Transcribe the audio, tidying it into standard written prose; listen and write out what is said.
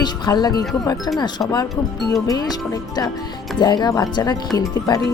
বেশ ভালো লাগে ইকো পার্কটা না, সবার খুব প্রিয়। বেশ অনেকটা জায়গা বাচ্চারা খেলতে পারে।